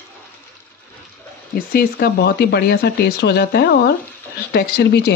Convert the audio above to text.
इससे इसका बहुत ही बढ़िया सा टेस्ट हो जाता है और टेक्सचर भी चेंज।